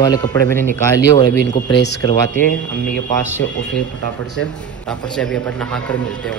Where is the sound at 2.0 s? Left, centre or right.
Centre.